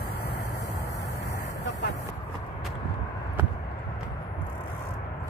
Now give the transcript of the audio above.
Dapat.